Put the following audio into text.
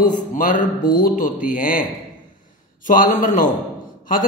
मरबूत होती हैं। सवाल नंबर 9, हज़रत।